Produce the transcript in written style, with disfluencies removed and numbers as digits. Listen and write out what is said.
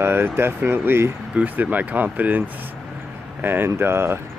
Definitely boosted my confidence, and